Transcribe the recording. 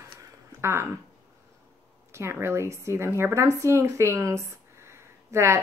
Can't really see them here, but I'm seeing things that